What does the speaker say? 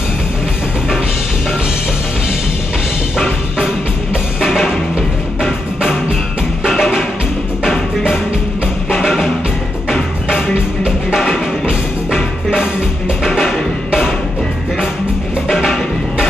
(no speech)